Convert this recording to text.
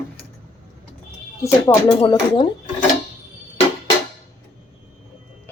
কিসের প্রবলেম হলো কি জানি।